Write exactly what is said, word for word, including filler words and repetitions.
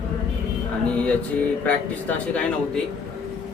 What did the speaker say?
आणि याची प्रॅक्टिस तर अशी काही नव्हती.